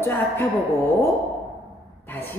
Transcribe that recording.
쫙 펴보고 다시.